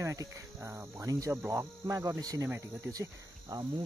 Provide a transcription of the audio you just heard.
Cinematic भनिन्छ, भ्लगमा गर्ने cinematic हो त्यो चाहिँ।